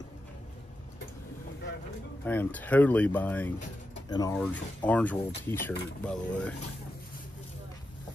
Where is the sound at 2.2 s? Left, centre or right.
Centre.